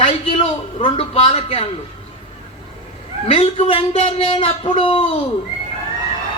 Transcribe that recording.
Cycle, 2 పాల క్యాన్లు, milk vendor నేను అప్పుడు.